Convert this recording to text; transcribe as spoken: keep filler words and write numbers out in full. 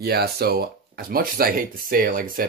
Yeah, so as much as I hate to say it, like I said,